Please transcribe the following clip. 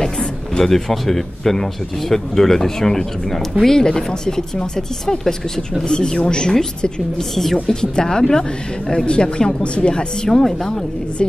La défense est pleinement satisfaite de la décision du tribunal. Oui, la défense est effectivement satisfaite parce que c'est une décision juste, c'est une décision équitable qui a pris en considération les